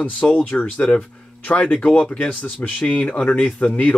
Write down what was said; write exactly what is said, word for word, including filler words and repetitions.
Soldiers that have tried to go up against this machine underneath the needle.